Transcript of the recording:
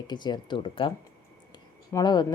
ചേർത്ത് കൊടുക്കാം. മുളകൊന്ന്.